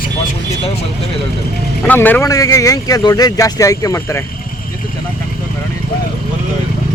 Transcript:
ಉಲ್ಟಿದ್ದಾವೆ, ಮಲ್ತವೆ, ಎದ್ದೇಳ್ತವೆ. ಅಣ್ಣ, ಮೆರವಣಿಗೆಗೆ ಏನಕ್ಕೆ ದೊಡ್ಡ ಜಾಸ್ತಿ ಆಯ್ಕೆ ಮಾಡ್ತಾರೆ? ಎತ್ತು ಚೆನ್ನಾಗಿ ಕಾಣ್ತವೆ, ಮೆರವಣಿಗೆ ಒಳ್ಳೆ ಬರ್ತವೆ ಅಂತ.